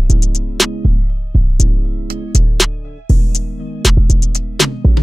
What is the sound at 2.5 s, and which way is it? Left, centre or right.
Music, centre.